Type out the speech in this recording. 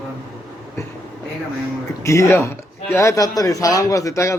কি তাড়াতাড়ি সালাম করছে টাকা।